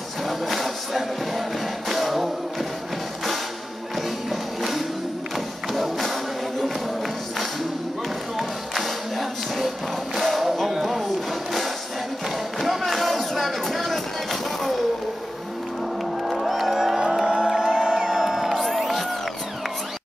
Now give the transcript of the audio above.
Coming up, slamming Cadillac gold. Your mama and your folks too. Now slip on gold. On Vogue. Coming on, slamming Cadillac gold.